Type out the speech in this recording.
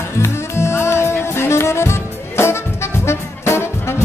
(no speech)